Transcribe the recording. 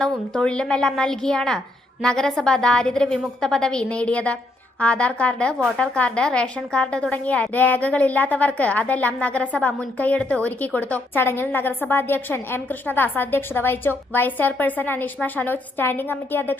തൊഴിലുമെല്ലാം നൽകിയാണ് നഗരസഭ ദാരിദ്ര്യ വിമുക്ത പദവി നേടിയത്. Aadhaar card, voter card, ration card തുടങ്ങിയ രേഖകളില്ലാത്തവർക്ക് അതെല്ലാം നഗരസഭ മുൻകൈയെടുത്ത് ഒരുക്കിക്കൊടുത്തു. ചടങ്ങിൽ നഗരസഭാ അധ്യക്ഷൻ എം കൃഷ്ണദാസ് അധ്യക്ഷത വഹിച്ചു. Vice chairperson Aneeshma Shanoj, standing committee അധ്യക്ഷ.